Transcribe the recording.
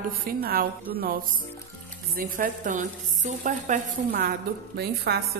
Final do nosso desinfetante super perfumado, bem fácil.